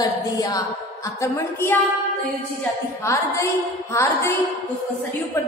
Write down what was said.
कर दिया। आक्रमण किया तो यूची जाति हार गई, हार गई तो उसका सरयू।